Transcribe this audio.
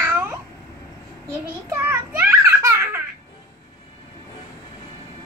Here he comes.